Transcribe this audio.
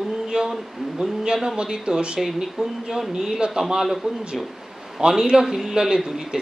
গুঞ্জন মদিত সেই নিকুঞ্জ নীল তমালকুঞ্জ অনিল হিল্ললে দুলিতে।